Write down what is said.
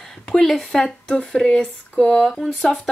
Quell'effetto fresco, un soft.